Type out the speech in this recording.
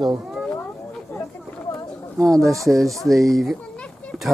And this is the